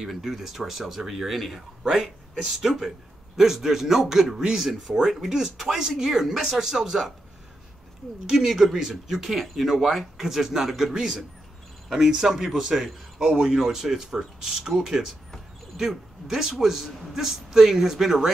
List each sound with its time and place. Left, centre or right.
0.0 s a man's voice: centre
8.5 s a man's voice: centre